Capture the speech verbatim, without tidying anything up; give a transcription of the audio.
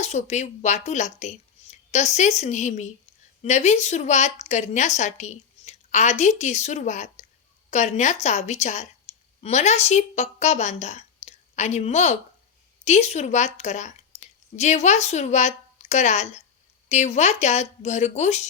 सोपे वाटू लागते. तसेच नेहमी नवीन सुरुवात करण्यासाठी आधी ती सुरुवात करण्याचा विचार मनाशी पक्का बांधा आणि मग ती सुरुवात करा. जेव्हा सुरुवात कराल तेव्हा त्यात भरघोस.